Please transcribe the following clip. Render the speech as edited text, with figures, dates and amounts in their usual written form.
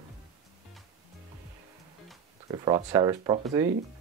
Let's go for our terrace property.